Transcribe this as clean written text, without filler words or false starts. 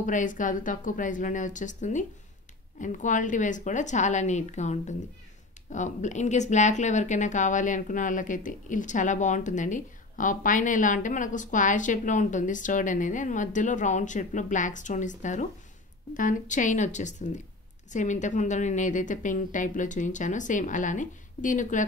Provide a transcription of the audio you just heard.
Price కాదు, తక్కువ ప్రైస్లోనే వచ్చేస్తుంది. And quality wise కూడా చాలా నీట్గా ఉంటుంది. ఇన్ కేస్ బ్లాక్లో ఎవరికైనా కావాలి అనుకున్న వాళ్ళకైతే ఇది చాలా బాగుంటుందండి. పైన ఎలా అంటే మనకు స్క్వేర్ షేప్లో ఉంటుంది స్టర్డ్ అనేది, అండ్ మధ్యలో రౌండ్ షేప్లో బ్లాక్ స్టోన్ ఇస్తారు. దానికి చైన్ వచ్చేస్తుంది. సేమ్ ఇంతకుముందు నేను ఏదైతే పింక్ టైప్లో చూపించానో సేమ్ అలానే దీనికి కూడా.